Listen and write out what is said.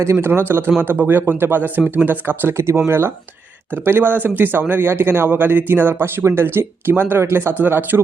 मित्रांनो, चला तर मग आता बघूया कोणत्या बाजार समितीमध्ये आज कापसाला किती भाव मिळाला. तर पहिली बाजार समिती सावनेर, या ठिकाणी आवक आलेली 3500 क्विंटलची, किमान दर भेटले 7800.